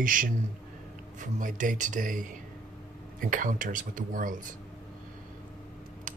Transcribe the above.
From my day-to-day encounters with the world.